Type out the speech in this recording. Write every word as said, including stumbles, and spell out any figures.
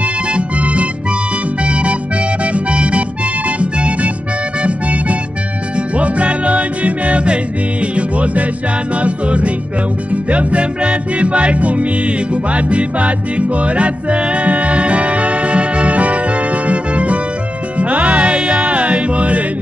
Vou pra longe, meu benzinho, vou deixar nosso rincão. Teu semblante vai comigo, bate, bate coração. Ai, ai, moreninha.